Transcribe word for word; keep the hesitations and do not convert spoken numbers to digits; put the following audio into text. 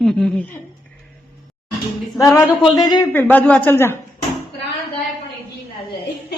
દરવાજો ખોલ દેજે, પેલી બાજુ આચલ જા. પ્રાણ જાય પણ ઇડલી ના જાય.